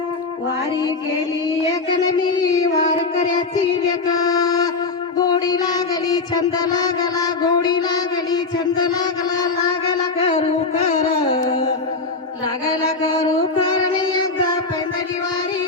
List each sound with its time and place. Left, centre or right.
2.0 s carnatic music: centre
4.0 s music: centre
5.2 s child singing: centre
9.9 s music: left